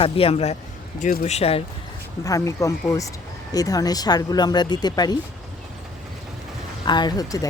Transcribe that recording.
ভাবি আমরা জৈব সার, ভার্মি কম্পোস্ট এই ধরনের সারগুলো আমরা দিতে পারি। আর হচ্ছে।